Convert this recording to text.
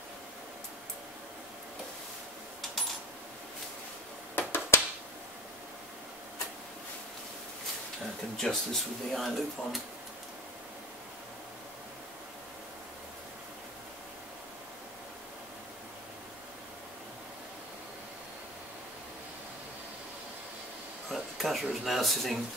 I can adjust this with the eye loop on. Right, the cutter is now sitting